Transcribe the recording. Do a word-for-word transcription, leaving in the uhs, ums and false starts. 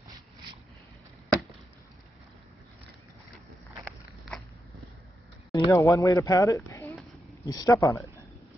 You know one way to pat it? Yeah. You step on it.